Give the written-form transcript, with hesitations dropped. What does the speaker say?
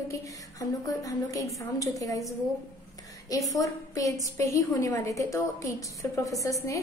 क्योंकि हम लोग के एग्ज़ाम जो थे गाइज वो A4 page पे ही होने वाले थे, तो टीचर फिर प्रोफेसर्स ने।